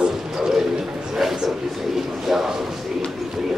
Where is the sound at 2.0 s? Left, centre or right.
Centre.